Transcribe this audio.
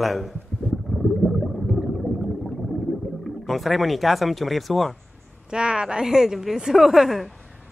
លូវបងស្រីម៉ូនីកាសូមជម្រាបសួរ។ ចា ដែរ ជម្រាបសួរ។